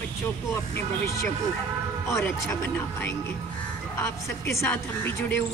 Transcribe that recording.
बच्चों को, अपने भविष्य को और अच्छा बना पाएंगे। तो आप सबके साथ हम भी जुड़े हुए।